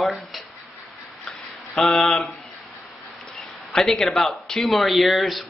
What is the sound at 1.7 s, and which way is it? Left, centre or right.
Speech, centre.